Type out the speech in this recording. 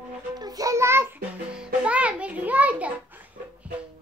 3 بعمل رياضة.